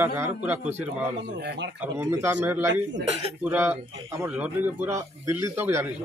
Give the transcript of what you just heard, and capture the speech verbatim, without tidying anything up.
ଗାଁରେ ପୁରା ଖୁସିର ମାହୋଲ ଅଛି। আর ମମିତା ମେହେର ଲାଗି ପୁରା ଆମର ଝରଣିକେ ପୁରା ଦିଲ୍ଲୀ ତକ ଜାଣିଛ।